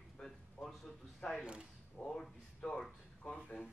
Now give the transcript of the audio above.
But also to silence or distort content.